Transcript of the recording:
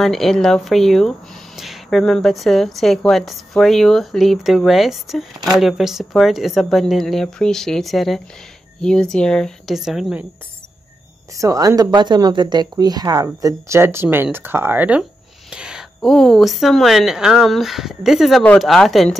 In love for you. Remember to take what's for you, leave the rest. All your support is abundantly appreciated. Use your discernment. So on the bottom of the deck, we have the Judgment card. Ooh, someone, this is about authenticity.